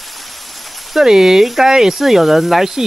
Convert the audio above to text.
这里应该也是有人来戏。